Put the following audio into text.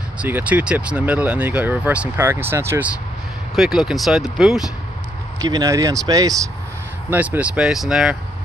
So you got two tips in the middle, and then you got your reversing parking sensors. Quick look inside the boot, give you an idea on space. Nice bit of space in there.